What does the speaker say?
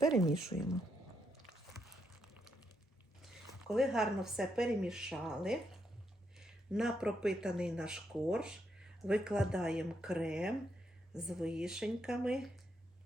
Перемішуємо. Коли гарно все перемішали, на пропитаний наш корж викладаємо крем з вишеньками.